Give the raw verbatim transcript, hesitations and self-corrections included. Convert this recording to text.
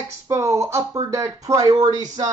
Expo Upper Deck Priority Sign.